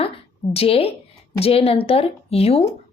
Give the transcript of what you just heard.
जे, जे नंतर यू.